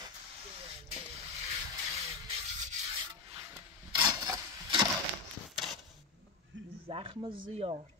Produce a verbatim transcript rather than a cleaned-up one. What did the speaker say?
زخم زیاد.